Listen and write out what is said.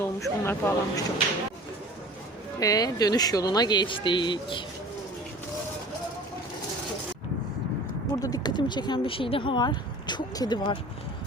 Olmuş. Onlar pahalanmış çok. Ve dönüş yoluna geçtik. Burada dikkatimi çeken bir şey daha var. Çok kedi var.